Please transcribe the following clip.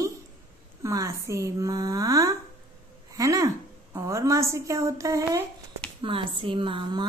माँ से माँ, है ना। और माँ से क्या होता है? माँ से मामा।